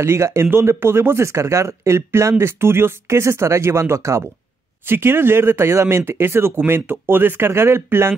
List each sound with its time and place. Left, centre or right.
0.0 s speech: right
4.8 s speech: right